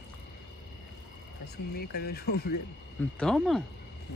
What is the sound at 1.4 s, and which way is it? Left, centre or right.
Speech, left.